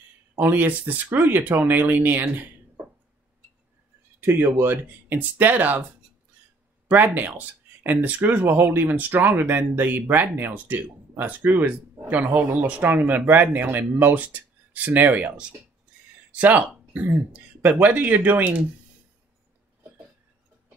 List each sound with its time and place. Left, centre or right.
0.4 s speech: right
4.3 s speech: right
6.9 s speech: right
16.3 s a sound: centre
17.3 s speech: centre